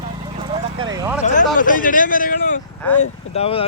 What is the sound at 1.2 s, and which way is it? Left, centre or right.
Speech, left.